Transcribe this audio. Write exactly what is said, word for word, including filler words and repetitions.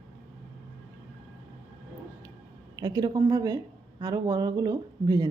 একই রকমভাবে আরও বড়াগুলো ভেজে।